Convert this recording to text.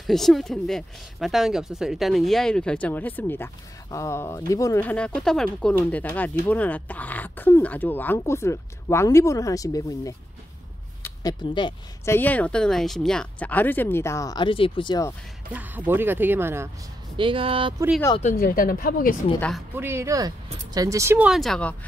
심을 텐데 마땅한 게 없어서 일단은 이 아이로 결정을 했습니다. 리본을 하나 꽃다발 묶어 놓은 데다가 리본 하나 딱 큰 아주 왕꽃을, 왕리본을 하나씩 메고 있네. 예쁜데, 자, 이 아이는 어떤 아이 심냐? 자, 아르제입니다. 아르제 이쁘죠? 야, 머리가 되게 많아. 얘가 뿌리가 어떤지 일단은 파보겠습니다. 뿌리를, 자, 이제 심오한 작업.